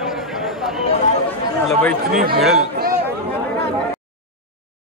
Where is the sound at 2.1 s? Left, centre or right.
Right.